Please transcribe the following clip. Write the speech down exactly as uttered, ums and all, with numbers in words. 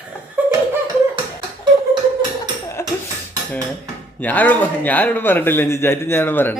ഞാനോട് ഞാനോട് പറഞ്ഞിട്ടില്ല, ജിജായിട്ട് ഞാനോട് പറയണ്ട.